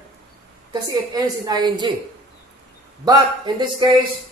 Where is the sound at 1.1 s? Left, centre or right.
Centre.